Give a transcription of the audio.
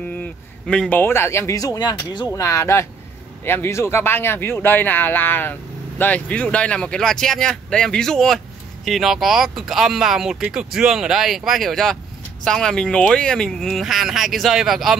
Mình bấu giả em ví dụ nhá, ví dụ là đây, em ví dụ các bác nhá, ví dụ đây là đây, ví dụ đây là một cái loa chép nhá, đây em ví dụ thôi. Thì nó có cực âm và một cái cực dương ở đây, các bác hiểu chưa? Xong là mình nối, mình hàn hai cái dây vào âm.